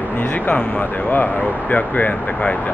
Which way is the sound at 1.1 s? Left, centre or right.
Left.